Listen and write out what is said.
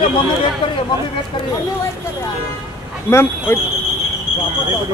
Mummy wait कर रही है, मम्मी वेट कर रही है। Ma'am.